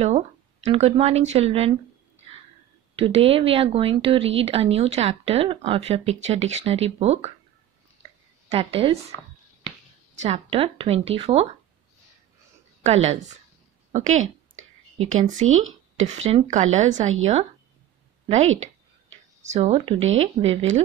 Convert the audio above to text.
Hello and good morning, children. Today we are going to read a new chapter of your picture dictionary book, that is chapter 24, Colors. Okay, you can see different colors are here, right? So today we will